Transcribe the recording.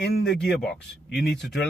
In the gearbox, you need to drill